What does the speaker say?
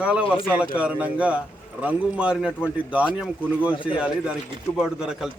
అకాల వర్షాల కారణంగా రంగు మారినటువంటి ధాన్యం కొనుగోలు చేయాలి, దానికి గిట్టుబాటు ధర.